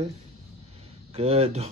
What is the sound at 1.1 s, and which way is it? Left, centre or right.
Speech, centre.